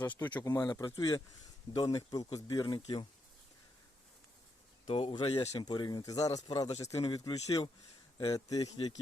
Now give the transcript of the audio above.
Штучок у мене працює донних пилкозбірників, то вже є з чим порівняти. Зараз, правда, частину відключив тих, які.